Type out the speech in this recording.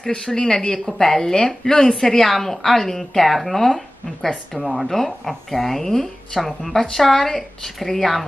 Strisciolina di Ecopelle, lo inseriamo all'interno in questo modo, ok, facciamo combaciare, ci creiamo